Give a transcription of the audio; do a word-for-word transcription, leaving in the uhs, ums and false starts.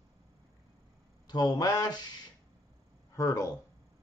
Tomas Hertl.